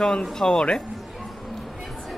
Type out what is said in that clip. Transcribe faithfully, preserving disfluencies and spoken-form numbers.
파워랩?